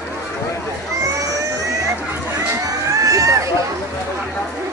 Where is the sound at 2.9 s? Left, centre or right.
Right.